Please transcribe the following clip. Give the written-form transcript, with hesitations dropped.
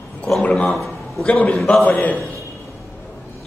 Kuambula mampa. Ukeba kabidi ne ba voyeurs.